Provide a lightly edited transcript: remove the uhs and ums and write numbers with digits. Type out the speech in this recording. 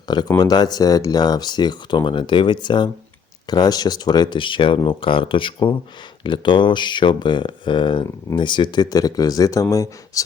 Рекомендація для всіх, хто мене дивиться: краще створити ще одну карточку для того, щоб не світити реквізитами.